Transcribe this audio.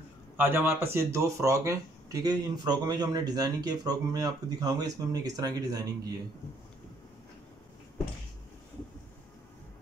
आज हमारे पास ये दो फ्रॉक हैं, ठीक है। इन फ्रॉकों में जो हमने डिज़ाइनिंग की है, फ्रॉक में आपको दिखाऊंगा इसमें हमने किस तरह की डिज़ाइनिंग की है।